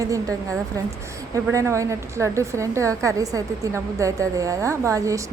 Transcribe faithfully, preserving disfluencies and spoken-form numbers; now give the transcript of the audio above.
తింటాం కదా ఫ్రెండ్స్. ఎప్పుడైనా పోయినట్టు ఇట్లా డిఫరెంట్గా కర్రీస్ అయితే తినబుద్ధి అవుతుంది కదా బాగా చేసిన.